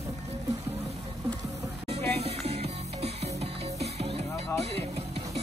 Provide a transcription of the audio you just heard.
เก่ง เอาเขาสิ